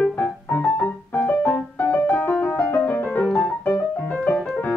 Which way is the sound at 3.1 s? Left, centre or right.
Centre.